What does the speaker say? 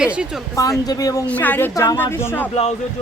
বেশি চলতেছে। পাঞ্জাবি এবং মেয়েদের জামার জন্য, ব্লাউজের জন্য।